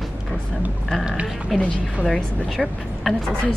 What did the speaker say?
For some energy for the rest of the trip. And it's also